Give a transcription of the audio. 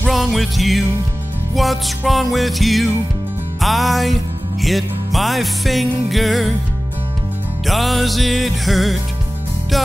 Wrong with you? What's wrong with you? I hit my finger. Does it hurt?